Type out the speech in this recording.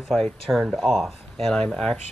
Wi-Fi turned off, and I'm actually